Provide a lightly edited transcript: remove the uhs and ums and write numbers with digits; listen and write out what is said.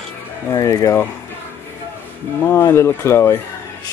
There you go. My little Chloe.